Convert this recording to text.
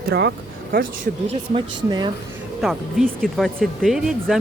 Трак. Кажуть, що дуже смачне. Так, 229 за.